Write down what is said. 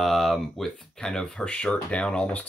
with kind of her shirt down almost